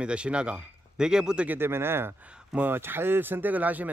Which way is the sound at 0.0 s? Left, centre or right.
Centre.